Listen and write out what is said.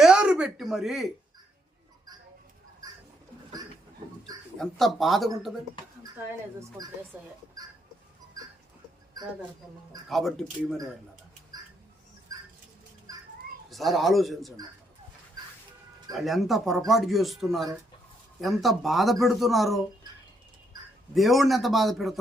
పేరు పెట్టి మరి ఎంత బాధగా ఉంటుంది. ఆయనే చూసుకుంటారు యేసయ్య. పేదరికంలో. కాబట్టి ప్రియమైన వారులారా, ఒకసారి ఆలోచించండి. వాళ్ళు ఎంత పొరపాటు చేస్తున్నారో, ఎంత బాధ పెడుతున్నారో, దేవుణ్ణి ఎంత బాధ పెడుతున్నారో.